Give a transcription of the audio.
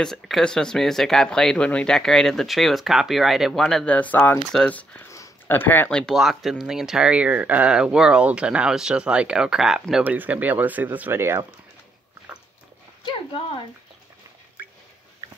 Christmas music I played when we decorated the tree was copyrighted. One of the songs was apparently blocked in the entire world, and I was just like, oh crap, nobody's going to be able to see this video. You're gone.